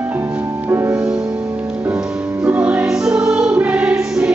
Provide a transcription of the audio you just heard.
My soul rests.